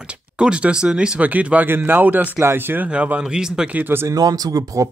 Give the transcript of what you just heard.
Gut, das nächste Paket war genau das gleiche. Ja, war ein Riesenpaket, was enorm zugeproppt.